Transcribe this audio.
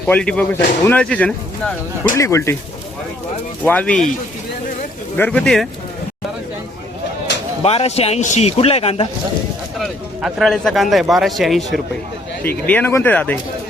Quality बघू शकता. उन्हाळ्याचीच आहे ना? कुठली क्वालिटी? वावी. घरगुती आहे. 1280. कुठला आहे कांदा? अकराळेचा कांदा आहे, 1280 रुपये. ठीक आहे. बियाणं कोणतं आहे दादा हे?